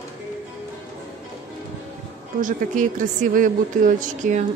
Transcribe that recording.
Боже, какие красивые бутылочки.